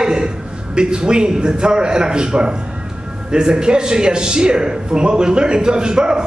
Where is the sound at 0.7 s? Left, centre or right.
Right.